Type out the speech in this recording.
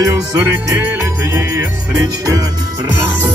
Зорьки летние встречать. Раз.